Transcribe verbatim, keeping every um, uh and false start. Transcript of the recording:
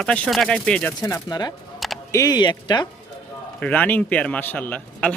সাতাশশো টাকায় পেয়ে যাচ্ছেন আপনারা এই একটা রানিং পেয়ার, মার্শাল্লাহ।